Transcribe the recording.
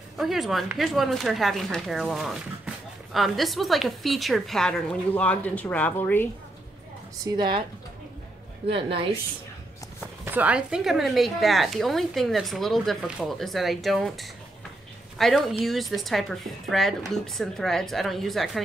Oh, here's one. Here's one with her having her hair long. This was like a featured pattern when you logged into Ravelry. See that? Isn't that nice? So I think I'm going to make that. The only thing that's a little difficult is that I don't use this type of thread, loops and threads. I don't use that kind.